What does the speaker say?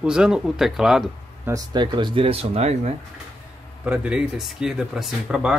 Usando o teclado, nas teclas direcionais, né? Para a direita, esquerda, para cima e para baixo.